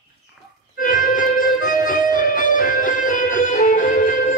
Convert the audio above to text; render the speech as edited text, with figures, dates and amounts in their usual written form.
(no speech)